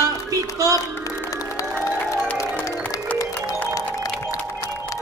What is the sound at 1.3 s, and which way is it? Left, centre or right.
Music, left.